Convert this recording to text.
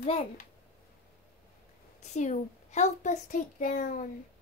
Event to help us take down.